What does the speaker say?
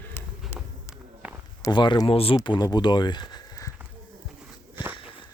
Варимо зупу на будові.